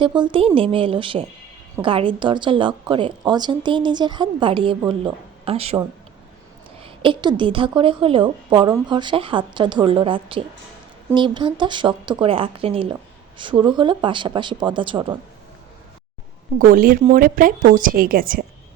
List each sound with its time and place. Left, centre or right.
0.0 s a woman's voice: centre
16.6 s speech: right